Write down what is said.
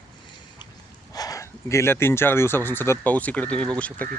गेल्या 3-4 दिवसापासून सतत पाऊस. इकडे तुम्ही बघू शकता की.